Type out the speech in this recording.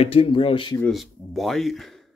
I didn't realize she was white.